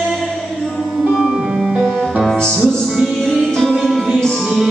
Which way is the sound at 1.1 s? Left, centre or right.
Centre.